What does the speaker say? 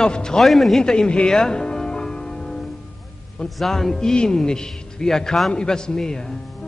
Auf Träumen hinter ihm her und sahen ihn nicht, wie er kam übers Meer.